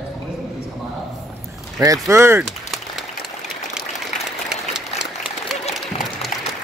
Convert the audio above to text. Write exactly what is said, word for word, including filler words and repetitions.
Please come on up. Ransford.